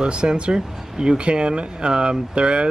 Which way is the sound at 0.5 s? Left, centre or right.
Right.